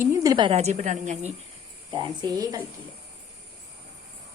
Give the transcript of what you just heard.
ഇനി ഇതിൽ പരാജയപ്പെട്ടാണ് ഞാൻ ഈ ഡാൻസേ കളിക്കില്ല.